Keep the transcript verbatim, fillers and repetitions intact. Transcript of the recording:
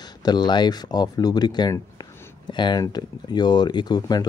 the life of lubricant and your equipment.